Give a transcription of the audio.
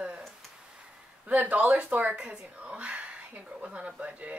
The dollar store because, you know, your girl was on a budget.